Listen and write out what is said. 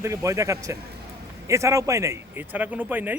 ভয় দেখাচ্ছেন। এছাড়া উপায় নাই, এছাড়া কোনো উপায় নাই।